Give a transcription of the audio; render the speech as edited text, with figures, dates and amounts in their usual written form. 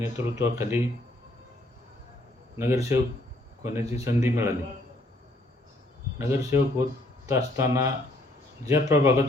नेतृत्वाखाली नगरसेवक होण्याची संधी मिळाली. नगरसेवक होत असताना ज्या प्रभागात.